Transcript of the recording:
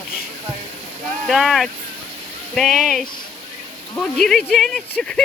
4, 5. Bu gireceğini çıkıyor.